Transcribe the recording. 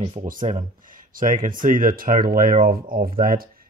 24/7. So you can see the total there of that.